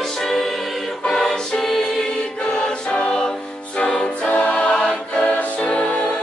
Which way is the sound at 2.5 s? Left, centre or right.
Left.